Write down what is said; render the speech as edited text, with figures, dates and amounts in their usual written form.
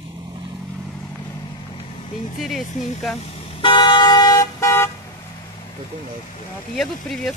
Интересненько. Вот, едут, привет.